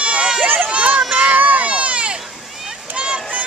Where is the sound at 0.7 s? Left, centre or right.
Right.